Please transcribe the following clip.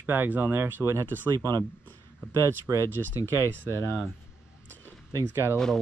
Bags on there so we wouldn't have to sleep on a bedspread just in case that things got a little